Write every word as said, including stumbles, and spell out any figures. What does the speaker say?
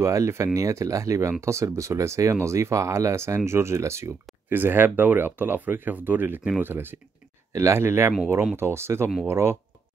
وأقل فنيات الأهلي بينتصر بثلاثية نظيفة على سان جورج الأثيوبي في ذهاب دوري أبطال أفريقيا في دور ال اتنين وتلاتين. الأهلي لعب مباراة متوسطة، مباراة.